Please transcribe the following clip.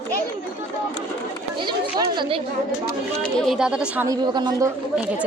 এই দাদাটা স্বামী বিবেকানন্দ এঁকেছে।